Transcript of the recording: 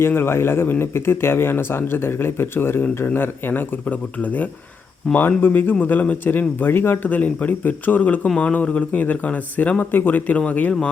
மையங்கள் வாயிலாக விண்ணப்பித்து தேவையான சான்றிதழ்களை பெற்று வருகின்றனர் என குறிப்பிடப்பட்டுள்ளது. மாண்புமிகு முதலமைச்சரின் வழிகாட்டுதலின்படி பெற்றோர்களுக்கும் மாணவர்களுக்கும் இதற்கான சிரமத்தை குறைத்திடும் வகையில்.